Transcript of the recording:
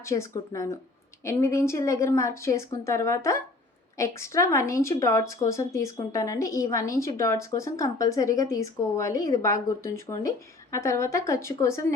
చేసుకుంటున్నాను. 8 ఇంచుల దగ్గర మార్క్ చేసుకున్న తర్వాత extra 1 inch dots కోసం తీసుకుంటానండి. ఈ 1 ఇంచ్ డాట్స్ కోసం కంపల్సరీగా తీసుకోవాలి, ఇది బాగా గుర్తుంచుకోండి. ఆ తర్వాత ఖర్చు కోసం.